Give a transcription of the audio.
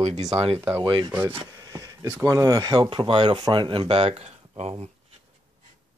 Designed it that way, but it's going to help provide a front and back.